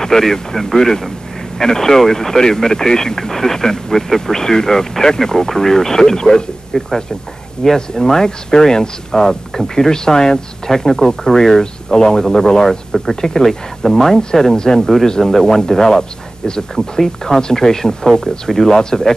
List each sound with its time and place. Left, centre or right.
0.0 s speech: centre
10.7 s speech: centre
18.8 s speech: left